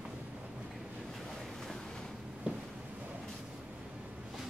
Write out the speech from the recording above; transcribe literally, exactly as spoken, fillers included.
Okay,